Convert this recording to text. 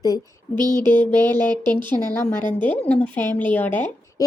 வீடு, வேலை, டென்ஷன் எல்லாம் மறந்து நம்ம ஃபேமிலியோட.